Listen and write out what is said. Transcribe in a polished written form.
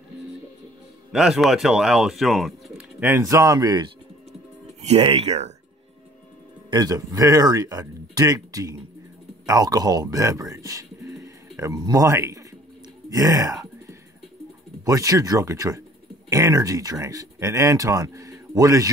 That's what I tell Alex Jones. And zombies, Jaeger is a very addicting alcohol beverage. And Mike, yeah, what's your drug of choice? Energy drinks. And Anton, what is